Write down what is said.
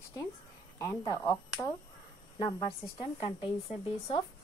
And the octal number system contains a base of